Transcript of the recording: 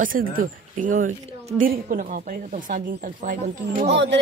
Asa dito? Tingaw, diri ko nakapalit atong saging tag 5 ang kilo. Oh,